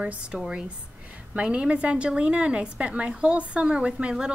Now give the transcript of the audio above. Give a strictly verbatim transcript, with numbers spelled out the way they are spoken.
Stories. My name is Angelina and I spent my whole summer with my little